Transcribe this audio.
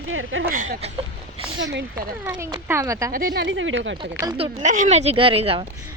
Share करा म्हणता का? कमेंट करा. थांब आता. आता नालीचा व्हिडिओ काढतो का? पण तुटणार आहे माझी घरी जाऊन.